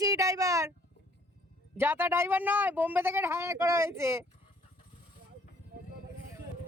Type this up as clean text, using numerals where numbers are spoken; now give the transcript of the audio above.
Driver, যাতা driver নয়, বোম্বে থেকে হায়ার করা হয়েছে।